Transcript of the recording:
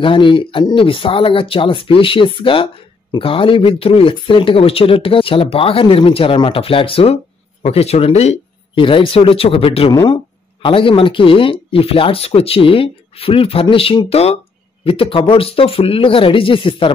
కానీ అన్ని విశాలంగా చాలా స్పేషియస్గా గాలి వెలుతురు ఎక్సలెంట్గా వచ్చేటట్టుగా చాలా బాగా నిర్మించారనమాట ఫ్లాట్స్. ఓకే చూడండి, ఈ రైట్ సైడ్ వచ్చి ఒక బెడ్రూము. అలాగే మనకి ఈ ఫ్లాట్స్కి వచ్చి ఫుల్ ఫర్నిషింగ్తో విత్ కబోర్డ్స్తో ఫుల్గా రెడీ చేసి ఇస్తారు.